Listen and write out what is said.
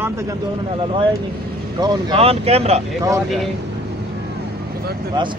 تے ڳئے، انہاں نال الوایا ہی نہیں۔ کون ڳئے؟ آن کیمرہ۔ کون ڳئے؟ بس۔